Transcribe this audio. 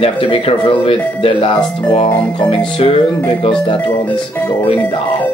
You have to be careful with the last one coming soon, because that one is going down.